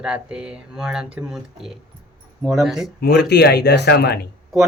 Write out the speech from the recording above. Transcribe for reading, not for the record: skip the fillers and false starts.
રાતે મોડામાંથી મૂર્તિ આવી. મોડામાંથી મૂર્તિ આવી દશામાની.